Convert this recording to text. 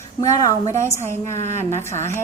เมื่อเราไม่ได้ใช้งานนะคะให้